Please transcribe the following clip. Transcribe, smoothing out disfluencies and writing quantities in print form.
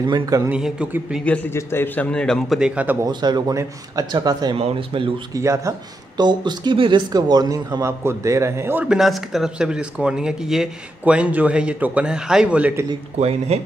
करनी है, क्योंकि प्रीवियसली जिस टाइप से हमने डंप देखा था, बहुत सारे लोगों ने अच्छा खासा अमाउंट इसमें लूज़ किया था, तो उसकी भी रिस्क वार्निंग हम आपको दे रहे हैं। और बिनांस की तरफ से भी रिस्क वार्निंग है कि ये कॉइन जो है, ये टोकन है, high volatility coin है।